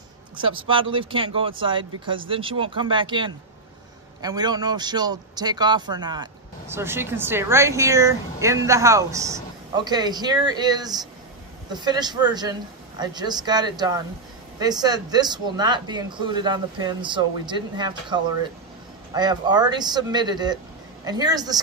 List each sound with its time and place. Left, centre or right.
0.4 s speech: centre